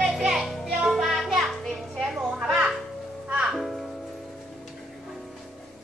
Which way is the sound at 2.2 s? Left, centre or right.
Right.